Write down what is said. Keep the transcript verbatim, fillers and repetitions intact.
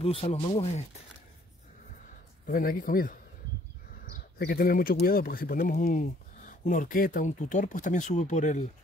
Usan los mangos es este. Lo ven aquí comido. Hay que tener mucho cuidado porque si ponemos un, una horqueta, un tutor, pues también sube por el,